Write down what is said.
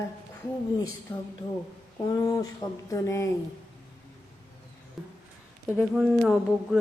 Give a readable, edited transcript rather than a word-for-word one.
খুব নিস্তব্ধ, কোনো শব্দ নেই। তো দেখুন নবগ্রহ।